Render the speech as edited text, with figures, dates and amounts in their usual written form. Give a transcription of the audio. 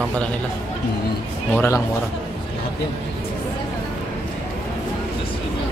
Pala nila. Mura lang, mura. Lahat yan.